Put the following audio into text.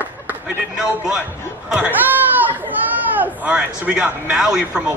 I didn't know, but. All right. Oh, close. All right, so we got Maui from a